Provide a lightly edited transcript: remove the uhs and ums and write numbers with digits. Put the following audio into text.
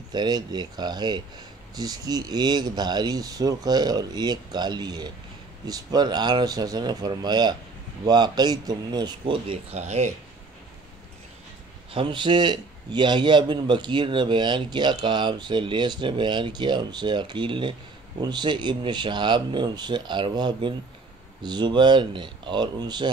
तरह देखा है जिसकी एक धारी सुर्ख है और एक काली है। इस पर आन ने फरमाया, वाकई तुमने उसको देखा है। हमसे यहया बिन बकीर ने बयान किया, कहा हमसे लेस ने बयान किया, उनसे अकील ने, उनसे इब्न शहाब ने, उनसे अरवा बिन ज़ुबैर ने और उनसे।